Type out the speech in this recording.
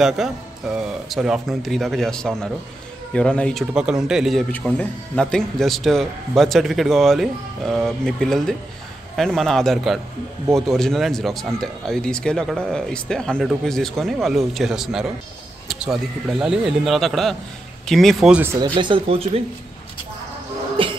దాకా, sorry afternoon 3 దాకా చేస్తూ ఉన్నారు. ఎవరైనా ఈ చుట్టుపక్కల ఉంటే వెళ్ళి చేయించుకోండి. Nothing, just birth certificate కావాలి మీ పిల్లలది, అండ్ మన Aadhaar card, both original and xerox, అంతే. అవి తీసుకెళ్ళి అక్కడ ఇస్తే 100 రూపీస్ తీసుకొని వాళ్ళు చేసేస్తున్నారు. సో అది ఇప్పుడు వెళ్ళాలి. వెళ్ళిన తర్వాత అక్కడ కిమ్మీ ఫోజ్ ఇస్తుంది. ఎట్లా ఇస్తుంది ఫోజ్ చూపి?